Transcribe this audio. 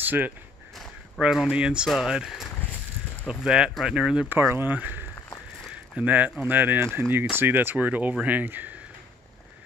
Sit right on the inside of that, right near the power line, and that on that end, and you can see that's where it'll overhang.